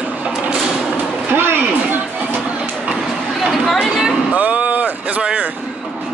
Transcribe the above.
Three. You got the card in there? It's right here.